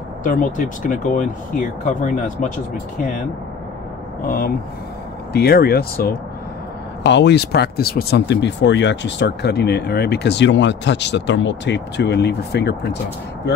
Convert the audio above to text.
Thermal tape's gonna go in here, covering as much as we can the area. So always practice with something before you actually start cutting it, all right? Because you don't want to touch the thermal tape too and leave your fingerprints off. We are